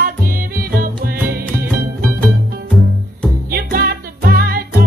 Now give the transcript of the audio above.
Give it away. You got to buy.